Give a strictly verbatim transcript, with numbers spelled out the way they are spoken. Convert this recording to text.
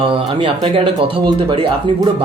আমি আপনাকে একটা কথা বলতে পারি, আপনি পুরো।